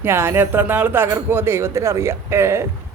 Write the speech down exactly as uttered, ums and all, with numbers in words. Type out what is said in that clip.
ഞാൻ എത്ര നാൾ തകർക്കുമോ ദൈവത്തിനറിയാം. ഏ.